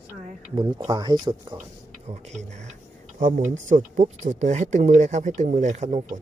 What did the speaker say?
ซ้ายค่ะ หมุนขวาให้สุดก่อน โอเคนะ พอหมุนสุดปุ๊บสุดเลยให้ตึงมือเลยครับ ให้ตึงมือเลยครับน้องฝน